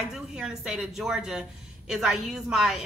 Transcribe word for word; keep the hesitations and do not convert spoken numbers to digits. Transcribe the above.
I do here in the state of Georgia is I use my